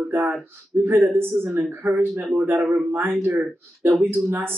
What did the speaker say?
God. We pray that this is an encouragement, Lord God, a reminder that we do not